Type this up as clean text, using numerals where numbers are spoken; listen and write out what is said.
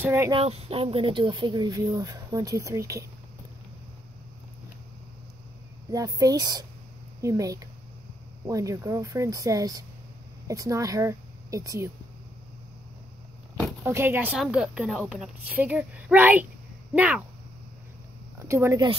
So right now, I'm going to do a figure review of 123 Kid. That face you make when your girlfriend says, it's not her, it's you. Okay guys, I'm gonna open up this figure right now. Do you want to guys?